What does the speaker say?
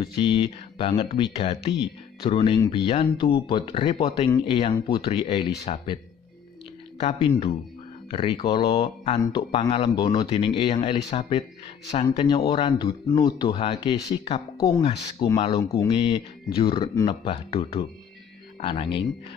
Suci banget wigati jroning biyantu bot repoting Eyang Putri Elizabeth. Kapindho, rikala antuk pangalembana dening Eyang Elizabeth, sang kenya ora nuduhake sikap kongas kumalungkunge njur nebah dodo. Ananging.